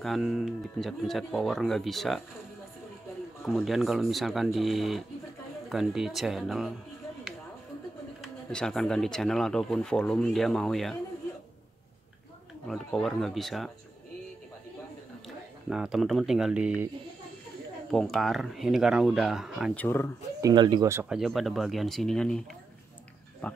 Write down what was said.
Kan dipencet-pencet power nggak bisa. Kemudian kalau misalkan diganti channel, misalkan ganti channel ataupun volume dia mau ya. Kalau di power nggak bisa. Nah teman-teman tinggal dibongkar. Ini karena udah hancur, tinggal digosok aja pada bagian sininya nih.